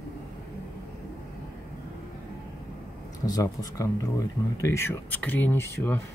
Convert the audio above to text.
Запуск Android, но это еще скорее не все.